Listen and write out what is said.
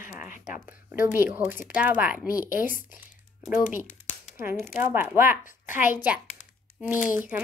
นะคะกับรูบิก69 บาท vs รูบิก39 บาทว่าใครจะ มีน้ำ